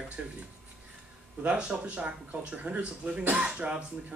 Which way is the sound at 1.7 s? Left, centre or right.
Right.